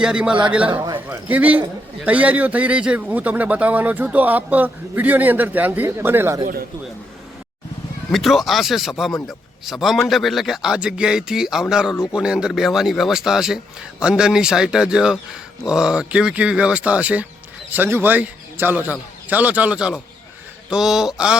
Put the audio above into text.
તૈયારીમાં લાગેલા. કેવી તૈયારીઓ થઈ રહી છે હું તમને બતાવવાનો છું, તો આપ વિડીયોની અંદર ધ્યાનથી બનેલા રહેજો. મિત્રો, આ છે સભા મંડપ. સભા મંડપ એટલે કે આ જગ્યાએથી આવનારા લોકોને અંદર બેહવાની વ્યવસ્થા હશે. અંદરની સાઈડ જ કેવી કેવી વ્યવસ્થા હશે. સંજુભાઈ, ચાલો ચાલો ચાલો ચાલો ચાલો. તો આ.